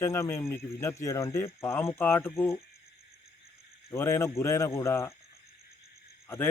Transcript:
ముఖ్యంగా మేము మీకు విజ్ఞప్తి చేయడం అంటే, పాము కాటుకు ఎవరైనా గురైనా కూడా.